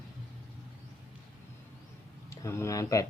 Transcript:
ทำงาน8